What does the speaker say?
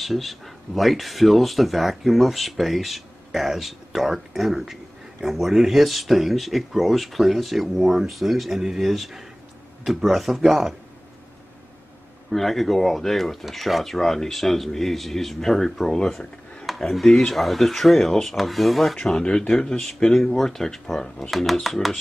Light fills the vacuum of space as dark energy. And when it hits things, it grows plants, it warms things, and it is the breath of God. I mean, I could go all day with the shots Rodney sends me. He's very prolific. And these are the trails of the electron. They're the spinning vortex particles, and that's where the